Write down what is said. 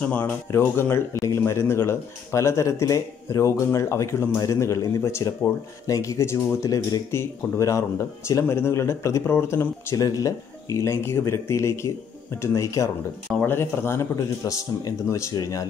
പ്രശ്നമാണ് രോഗങ്ങൾ അല്ലെങ്കിൽ മരുന്നുകൾ. പലതരത്തിലെ രോഗങ്ങൾ, അവയ്ക്കുള്ള മരുന്നുകൾ എന്നിവ ചിലപ്പോൾ ലൈംഗിക ജീവിതത്തിലെ വിരക്തി കൊണ്ടുവരാറുണ്ട്. ചില മരുന്നുകളുടെ പ്രതിപ്രവർത്തനം ചിലരിൽ ഈ ലൈംഗിക വിരക്തിയിലേക്ക് മറ്റും നയിക്കാറുണ്ട്. വളരെ പ്രധാനപ്പെട്ട ഒരു പ്രശ്നം എന്തെന്ന് വെച്ച് കഴിഞ്ഞാൽ,